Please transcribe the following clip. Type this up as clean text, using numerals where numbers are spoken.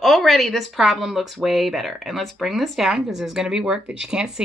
Already this problem looks way better. And let's bring this down because there's going to be work that you can't see.